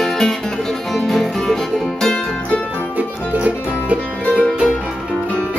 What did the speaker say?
(no speech)